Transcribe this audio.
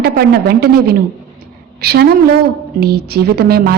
పడిన వెంటనే విను. క్షణంలో నీ జీవితమే.